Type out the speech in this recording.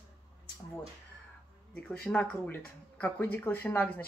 Вот. Диклофенак рулит. Какой диклофенак? Значит,